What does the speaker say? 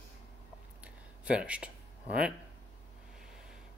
Finished. All right.